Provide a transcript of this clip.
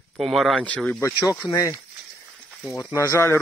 Помаранчевий бачок в неї. От, на жаль,